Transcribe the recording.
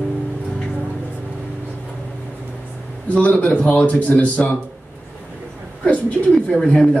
There's a little bit of politics in this song. Chris, would you do me a favor and hand me that?